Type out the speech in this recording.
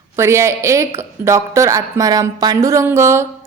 पर्याय 1, डॉक्टर आत्माराम पांडुरंग.